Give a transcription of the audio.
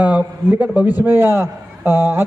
निकट भविष्य में या।